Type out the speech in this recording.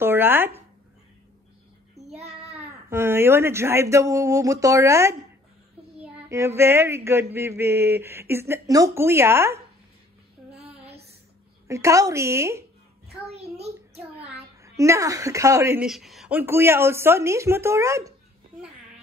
Motorrad? Yeah. You wanna drive the Motorrad? Yeah. Yeah, very good, baby. Is no kuya? Yes. And Kauri? Kauri nicht dort. Na, Kauri nicht. Und Kuya also nicht Motorrad? Nein.